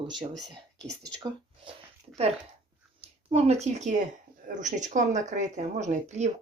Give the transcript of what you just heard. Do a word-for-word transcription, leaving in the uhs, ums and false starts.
Получилося кістечко. Тепер можна тільки рушничком накрити, а можна і плівкою.